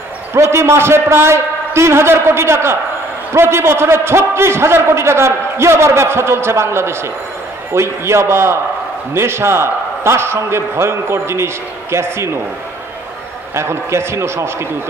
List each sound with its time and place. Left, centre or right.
0.3 s a man's voice: right
13.6 s a man's voice: right